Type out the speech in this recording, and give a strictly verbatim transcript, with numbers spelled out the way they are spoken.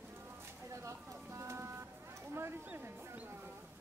お参りせえへんの？